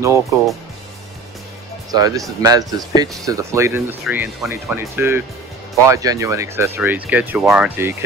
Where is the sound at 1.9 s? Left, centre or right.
Centre.